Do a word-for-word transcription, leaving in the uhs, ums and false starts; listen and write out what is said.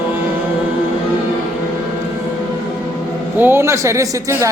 पूर्ण शरीर शिथिल झाले.